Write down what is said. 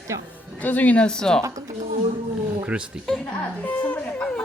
짜증이 났어. 따끈따끈. 그럴 수도 있겠다.